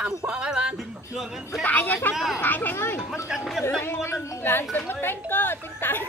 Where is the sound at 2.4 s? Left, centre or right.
Left.